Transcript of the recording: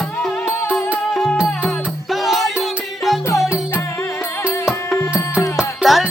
தாயும் இடம் கொடுத்தார்.